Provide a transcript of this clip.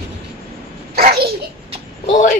Ôi.